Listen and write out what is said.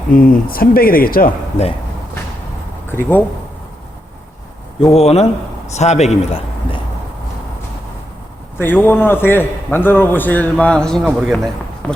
300이 되겠죠? 네. 그리고 요거는 400입니다. 네. 근데 요거는 어떻게 만들어 보실만 하신가 모르겠네. 뭐.